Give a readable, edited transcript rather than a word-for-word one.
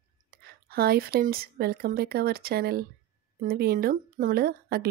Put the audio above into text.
Hi friends, welcome back our channel. ഇന്ന് വീണ്ടും നമ്മൾ.